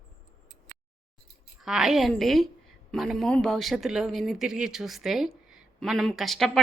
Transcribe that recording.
Hi అండి. మనము భవిష్యత్తులో వెనుతిరిగి చూస్తే మనం.